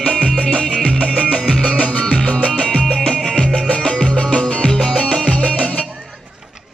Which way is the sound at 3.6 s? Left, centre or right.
Left.